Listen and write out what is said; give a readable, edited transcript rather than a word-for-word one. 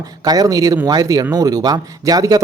കയർ നേരിയത് 3800 രൂപ. ജാതിക്ക.